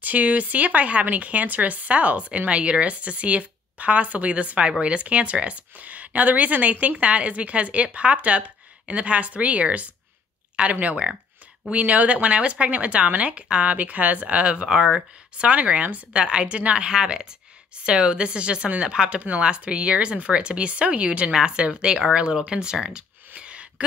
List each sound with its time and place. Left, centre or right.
0.0 s speech: right; by 15.4 s centre
15.4 s speech: right
22.8 s a sound: centre